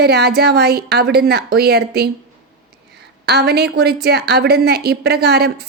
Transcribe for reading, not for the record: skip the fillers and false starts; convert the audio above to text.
രാജാവായി അവിടുന്ന് ഉയർത്തി. അവനെക്കുറിച്ച് അവിടുന്ന് ഇപ്രകാരം.